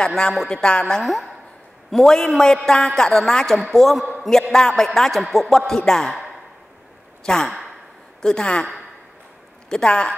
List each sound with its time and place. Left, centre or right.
0.0 s a man's voice: centre
1.0 s a woman's voice: centre
7.2 s a man's voice: centre
9.7 s a man's voice: centre